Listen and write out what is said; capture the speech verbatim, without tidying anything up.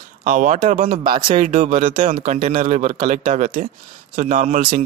ಆ ವಾಟರ್ ಬಂದು back side ಬರುತ್ತೆ, ಒಂದು ಕಂಟೈನರಲ್ಲಿ ಬರ್ ಕಲೆಕ್ಟ್ ಆಗುತ್ತೆ. So normal sync.